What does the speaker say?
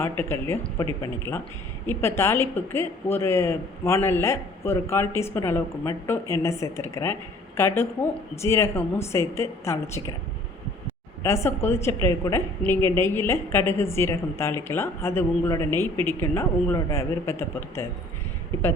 ஆட்டுக்கல்லையும் பொடி பண்ணிக்கலாம். இப்போ தாளிப்புக்கு ஒரு வாணலில் ஒரு 1/4 டீஸ்பூன் அளவுக்கு மட்டும் எண்ணெய் சேர்த்துருக்கிறேன். கடுகும் ஜீரகமும் சேர்த்து தாளிச்சிக்கிறேன். ரசம் கொதித்த பிறகு கூட நீங்கள் நெய்யில் கடுகு ஜீரகம் தாளிக்கலாம். அது உங்களோட நெய் பிடிக்கும்னா உங்களோட விருப்பத்தை பொறுத்து அது. இப்போ.